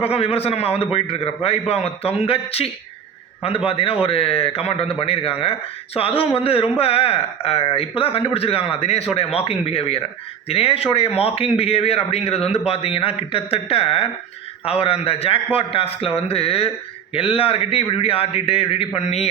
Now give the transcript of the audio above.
பக்கம் விமர்சனமாக வந்து போயிட்டு இருக்கிறப்ப இப்போ அவங்க தொங்கச்சி வந்து பார்த்தீங்கன்னா ஒரு கமெண்ட் வந்து பண்ணியிருக்காங்க. ஸோ அதுவும் வந்து ரொம்ப இப்போ தான் கண்டுபிடிச்சிருக்காங்களா தினேஷோடைய மாக்கிங் பிஹேவியர். தினேஷோடைய மாக்கிங் பிஹேவியர் அப்படிங்கிறது வந்து பார்த்தீங்கன்னா கிட்டத்தட்ட அவர் அந்த ஜாக்பாட் டாஸ்கில் வந்து எல்லார்கிட்டையும் இப்படி இப்படி ஆட்டிட்டு இப்படி இப்படி பண்ணி.